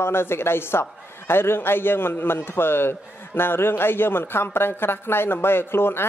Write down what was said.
មកនៅសេចក្តីសុខ។ ហើយរឿងអីយើងមិនធ្វើណា រឿងអីយើងមិនខំប្រឹងក្រាស់ខ្នែងដើម្បីឲ្យខ្លួនឯ